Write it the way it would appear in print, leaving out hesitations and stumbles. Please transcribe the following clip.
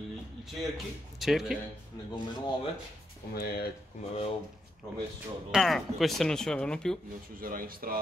I cerchi, le gomme nuove, come avevo promesso. Ah, queste non si avevano più. Non si userà in strada.